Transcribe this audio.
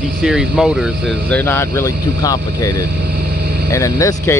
Series motors is they're not really too complicated. And in this case,